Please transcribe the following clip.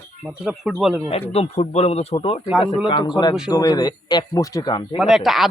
মাথাটা ফুটবলের মতো, একদম ফুটবলের মতো ছোট, ঠিক আছে? কানগুলো তো খরগোশের কানগুলো একদম মতো। এক মুষ্টি কান, ঠিক আছে? মানে একটা।